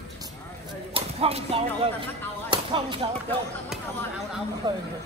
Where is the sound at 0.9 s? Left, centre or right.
Centre.